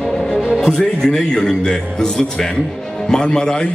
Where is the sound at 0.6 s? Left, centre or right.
Centre.